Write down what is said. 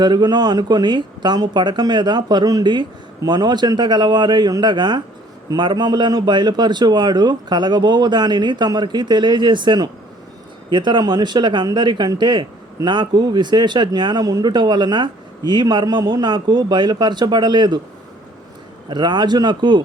జరుగునో అనుకొని తాము పడక మీద పరుండి మనోచింత గలవారై ఉండగా మర్మములను బయలుపరచువాడు కలగబోవు దానిని తమరికి తెలియజేసెను. ఇతర మనుషులకందరికంటే నాకు విశేష జ్ఞానముండుట వలన ఈ మర్మము నాకు బయలుపరచబడలేదు. రాజునకు.